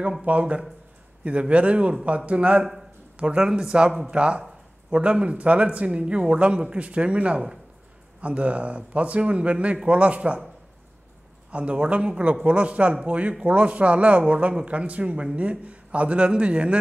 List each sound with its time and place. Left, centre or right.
0.2 s speech: right
11.5 s speech: right